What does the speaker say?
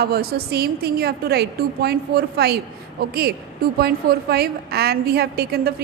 So same thing you have to write, 2.45. Okay, 2.45, and we have taken the